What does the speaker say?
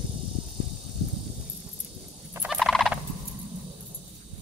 (no speech)